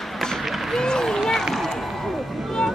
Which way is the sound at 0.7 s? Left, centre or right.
Centre.